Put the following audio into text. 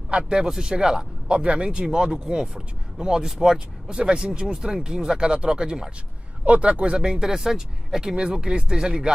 Até você chegar lá. Obviamente em modo Comfort. No modo Sport, você vai sentir uns tranquinhos a cada troca de marcha. Outra coisa bem interessante é que mesmo que ele esteja ligado